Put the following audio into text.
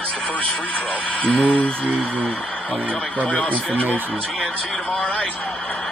It's the first free throw. News, reasons, and public information. TNT tomorrow night.